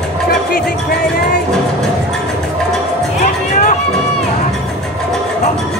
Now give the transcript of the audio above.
Go Keith and Katie!